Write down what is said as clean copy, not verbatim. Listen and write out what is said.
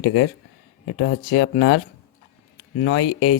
এটা হচ্ছে আপনার 9H।